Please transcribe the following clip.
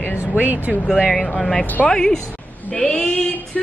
Is way too glaring on my face. Day 2.